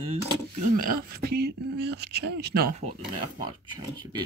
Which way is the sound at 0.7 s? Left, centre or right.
Right.